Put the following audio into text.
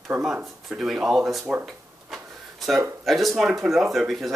Per month for doing all of this work. So I just wanted to put it out there because